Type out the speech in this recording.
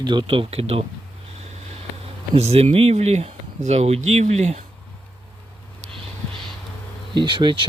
Підготовки до зимівлі, загодівлі і швидше.